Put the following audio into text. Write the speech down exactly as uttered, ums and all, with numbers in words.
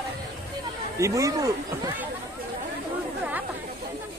Ibu-ibu.